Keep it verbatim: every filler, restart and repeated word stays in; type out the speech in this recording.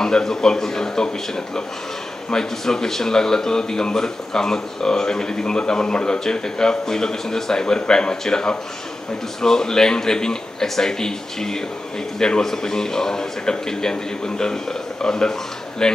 आमदार जो कॉल करतलो तो क्वेश्चन येतलो. मागीर दुसरो क्वेश्चन लागला तो Digambar Kamat, M L A Digambar Kamat मडगांवचे. ताका पयलो क्वेश्चन तो सायबर क्रायमाचेर आहा. मागीर दुसरो land grabbing S I T जी एक देड वर्सां पयलीं सेटअप केल्ली आनी तेजे under under land.